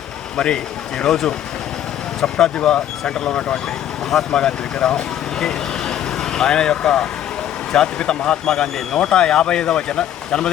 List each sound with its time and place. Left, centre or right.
0.3 s speech: centre